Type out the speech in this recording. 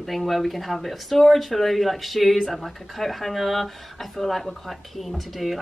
Thing where we can have a bit of storage for maybe like shoes and like a coat hanger. I feel like we're quite keen to do